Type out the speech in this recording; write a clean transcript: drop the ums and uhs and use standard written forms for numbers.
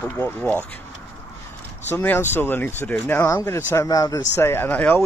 But walk the walk. Something I'm still learning to do. Now I'm going to turn around and say, and I always